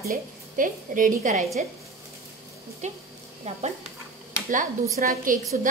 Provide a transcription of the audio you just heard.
आपले ते रेडी करायचे. ओके, तर आपण आपला दुसरा केकसुद्धा.